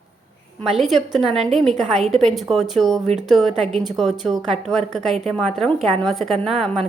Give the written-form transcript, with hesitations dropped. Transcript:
మళ్ళీ చెప్తున్నానండి, మీకు హైట్ పెంచుకోవచ్చు, విడ్త్ తగ్గించుకోవచ్చు. కట్ వర్క్కి అయితే మాత్రం క్యాన్వాస్ కన్నా మన.